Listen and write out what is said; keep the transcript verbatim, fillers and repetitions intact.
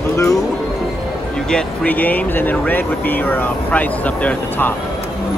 Blue, you get free games, and then red would be your uh, prices up there at the top.